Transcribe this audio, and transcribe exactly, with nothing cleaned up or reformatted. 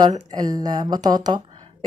البطاطا.